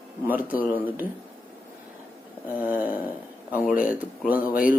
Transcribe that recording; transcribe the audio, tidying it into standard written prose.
மருத்துவர் வந்துட்டு அவங்களுடைய வயிறு.